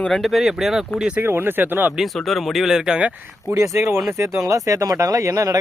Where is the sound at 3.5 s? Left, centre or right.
Right.